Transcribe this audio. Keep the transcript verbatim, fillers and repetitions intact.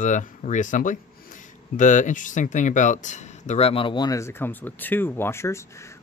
The reassembly. The interesting thing about the Rat Model one is it comes with two washers.